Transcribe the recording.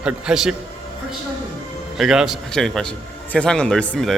80? 확실하게. 그러니까 확실히 80. 세상은 넓습니다.